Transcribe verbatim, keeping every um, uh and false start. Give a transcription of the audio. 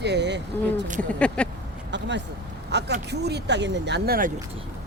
예. 음. 아, 가만 있어. 아까 귤 있다 했는데 안 나눠줬지.